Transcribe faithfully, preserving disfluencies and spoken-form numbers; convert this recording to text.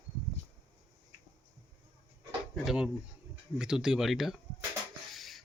এটা আমার ভিতর দিকে বাড়িটা।